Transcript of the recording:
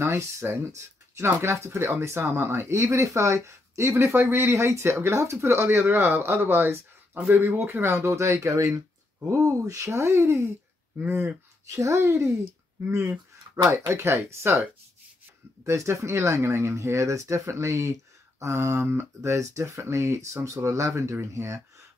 Nice scent. Do you know, I'm going to have to put it on this arm, aren't I? Even if I really hate it, I'm going to have to put it on the other arm. Otherwise, I'm going to be walking around all day going, ooh, shiny, shiny. Right, okay, so there's definitely ylang ylang in here. There's definitely some sort of lavender in here.